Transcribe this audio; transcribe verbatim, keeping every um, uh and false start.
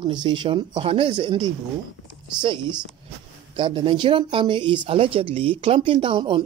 Organization, Ohanaeze Ndigbo, says that the Nigerian army is allegedly clamping down on.